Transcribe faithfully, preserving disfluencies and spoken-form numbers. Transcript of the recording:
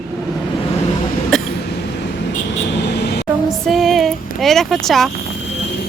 এই দেখো চা।